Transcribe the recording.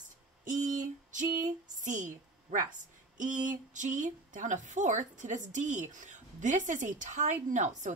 E, G, C, rest. E, G, down a fourth to this D. This is a tied note, so